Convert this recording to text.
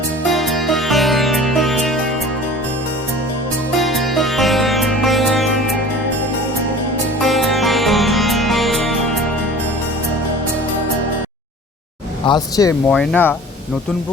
আসছে ময়না নতুন।